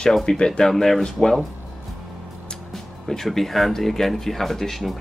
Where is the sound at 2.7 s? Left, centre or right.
Centre.